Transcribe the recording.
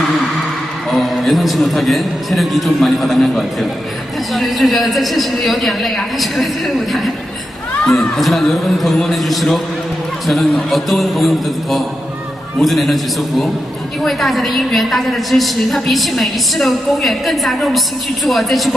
예상치 못하게 체력이 좀 많이 바닥난 것 같아요. 他其实就觉得这次其实有点累啊，他觉得这个舞台。 네, 하지만 여러분 더 응원해 주실수록 저는 어떤 공연보다도 더 모든 에너지를 쏟고 因为大家的应援，大家的支持，他比起每一次的公演更加用心去做这次。